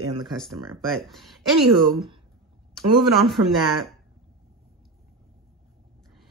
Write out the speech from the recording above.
And the customer. But anywho, moving on from that,